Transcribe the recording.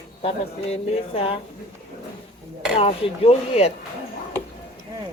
Tapos si Lisa. Saka si Juliet.